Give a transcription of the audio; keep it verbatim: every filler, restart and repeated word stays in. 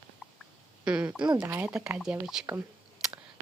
М, Ну да, я така девочка.